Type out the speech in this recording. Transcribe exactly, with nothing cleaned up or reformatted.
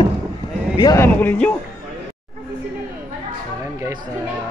Biya mo ko ninyo. So ngayon guys, uh,